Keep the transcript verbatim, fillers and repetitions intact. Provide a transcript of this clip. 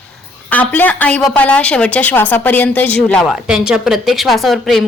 आपल्या आईबापाला शेवटच्या श्वासापर्यंत जीव लावा, त्यांच्या प्रत्येक श्वासावर प्रेम.